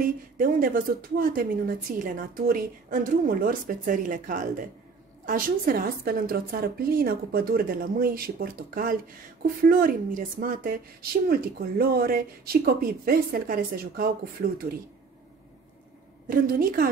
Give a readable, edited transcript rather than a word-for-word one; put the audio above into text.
De unde văzu toate minunățiile naturii în drumul lor spre țările calde. Ajunseră astfel într-o țară plină cu păduri de lămâi și portocali, cu flori înmiresmate și multicolore și copii veseli care se jucau cu fluturii. Rândunica.